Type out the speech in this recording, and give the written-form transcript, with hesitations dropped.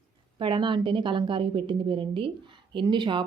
పెడన అంటేనే కలంకారీకి పెట్టింది పేరండి. ఎన్ని షాప్.